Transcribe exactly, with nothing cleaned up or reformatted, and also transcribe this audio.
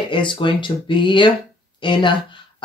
Is going to be in a